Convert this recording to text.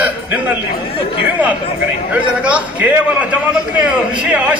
ನಿನ್ನಲ್ಲಿ ಒಂದು ಕಿವಿ ಮಾತು ಮಗನೇ. ಹೇಳಿ ಜನಕ. ಕೇವಲ ಜಮದಗ್ನಿಯ ಋಷಿಯ.